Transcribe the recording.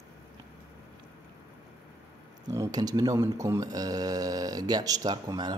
وكنتمناو منكم كاع تشتركوا معنا.